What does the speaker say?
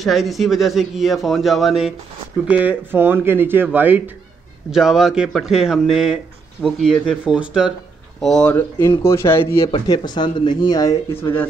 शायद इसी वजह से की है फ़ोन जावा ने, क्योंकि फ़ोन के नीचे वाइट जावा के पट्ठे हमने वो किए थे फोस्टर, और इनको शायद ये पट्ठे पसंद नहीं आए, इस वजह।